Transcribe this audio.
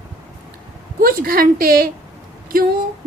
कुछ घंटे क्यों?